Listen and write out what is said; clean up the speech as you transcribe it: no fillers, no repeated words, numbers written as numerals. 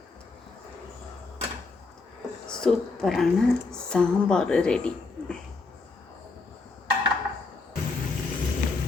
சூப்பரான சாம்பார் ரெடி.